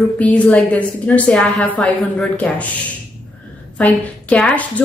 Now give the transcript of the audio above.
Rupees like this. We cannot say I have 500 cash. Fine. Cash.